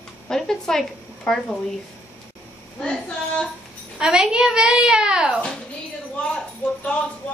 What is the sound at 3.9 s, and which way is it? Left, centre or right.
A child's voice, centre.